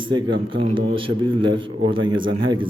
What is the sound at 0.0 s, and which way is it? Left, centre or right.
A man's voice, centre.